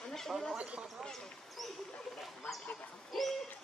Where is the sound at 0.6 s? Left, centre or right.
Right.